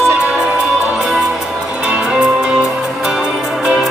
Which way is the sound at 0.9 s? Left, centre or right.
Centre.